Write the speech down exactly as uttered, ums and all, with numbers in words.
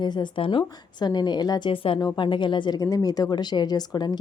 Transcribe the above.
చేసేస్తాను. సో నేను ఎలా చేశాను, పండగ ఎలా జరిగింది మీతో కూడా షేర్ చేసుకోవడానికి.